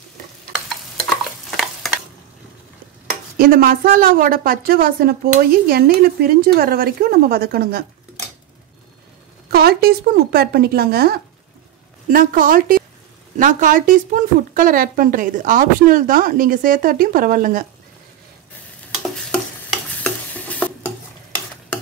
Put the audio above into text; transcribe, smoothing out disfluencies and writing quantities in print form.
இந்த மசாலாவோட பச்சை வாசனை போய் எண்ணெயில் பிரிஞ்சு வர்ற வரைக்கும் நம்ம வதக்கணுங்க. கால் டீஸ்பூன் உப்பு ஆட் பண்ணிக்கலாங்க. நான் கால் teaspoon food colour add பண்ணுறேன். இது ஆப்ஷனல் தான், நீங்கள் சேர்த்தாட்டியும் பரவாயில்லைங்க.